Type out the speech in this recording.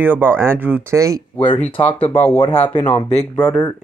About Andrew Tate, where he talked about what happened on Big Brother.